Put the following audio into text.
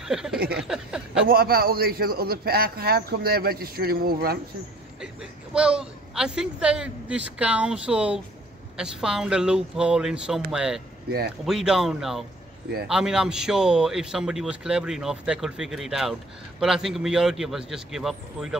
And what about all these other people? How come they're registering in Wolverhampton? Well, I think this council has found a loophole in somewhere. Yeah. We don't know. Yeah. I mean, I'm sure if somebody was clever enough, they could figure it out. But I think the majority of us just give up. We don't.